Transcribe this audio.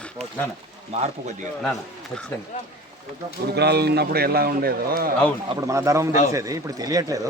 నాన్న. మార్పు కొద్దిగా. నాన్న, ఖచ్చితంగా. గురుకులాలు ఉన్నప్పుడు ఎలా ఉండేదో, అవును. అప్పుడు మన ధర్మం తెలిసేది, ఇప్పుడు తెలియట్లేదు.